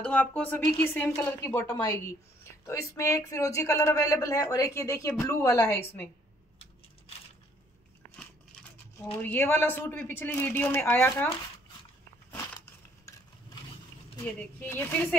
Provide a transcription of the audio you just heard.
दूं आपको, सभी की सेम कलर की बॉटम आएगी। तो इसमें एक फिरोजी कलर अवेलेबल है और एक ये देखिए ब्लू वाला है इसमें। और ये वाला सूट भी पिछली वीडियो में आया था, ये देखिए ये फिर से।